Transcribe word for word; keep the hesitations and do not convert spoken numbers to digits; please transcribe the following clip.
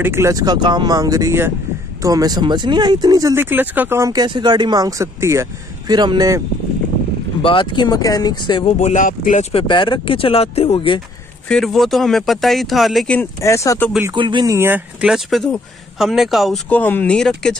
Clutch का काम मांग रही है। तो हमें समझ नहीं आई इतनी जल्दी क्लच का काम कैसे गाड़ी मांग सकती है। फिर हमने बात की मैकेनिक से, वो बोला आप क्लच पे पैर रख के चलाते होगे। फिर वो तो हमें पता ही था, लेकिन ऐसा तो बिल्कुल भी नहीं है। क्लच पे तो हमने कहा उसको हम नहीं रख के।